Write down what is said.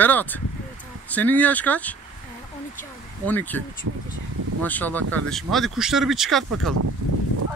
Berat, Evet abi. senin yaş kaç? 12 abi. 12. 13'üme gireceğim. Maşallah kardeşim. Hadi kuşları bir çıkart bakalım.